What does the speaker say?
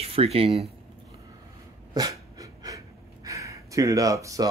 Freaking tune it up. So.